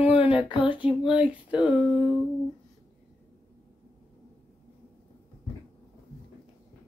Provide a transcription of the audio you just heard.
In a costume like so.